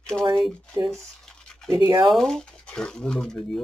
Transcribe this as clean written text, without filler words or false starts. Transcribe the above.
enjoyed this video. Short little video.